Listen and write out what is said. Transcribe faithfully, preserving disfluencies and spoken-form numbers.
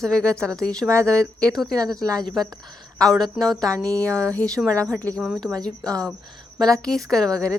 वेगळंच चालत होतं. इशू माझ्याजवळ येत होती ना, तर तुला अजिबात आवडत नव्हतं. आणि इशू मला म्हटली की मम्मी, तू माझी मला किस कर वगैरे.